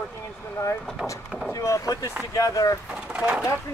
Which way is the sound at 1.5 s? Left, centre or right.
Left.